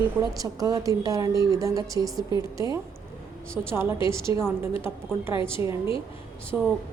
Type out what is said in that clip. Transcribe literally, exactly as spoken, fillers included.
కూడా చక్కగా తింటారండి ఈ విధంగా చేసి పెడితే. సో చాలా టేస్టీగా ఉంటుంది, తప్పకుండా ట్రై చేయండి. సో.